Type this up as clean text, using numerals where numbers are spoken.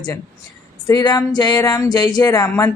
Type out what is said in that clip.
Shri Ram Jay Ram Jay Jay Ram.